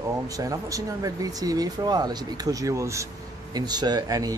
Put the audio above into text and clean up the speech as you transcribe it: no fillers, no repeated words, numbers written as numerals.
Home saying, I've not seen you on RedV TV for a while. Is it because you was insert any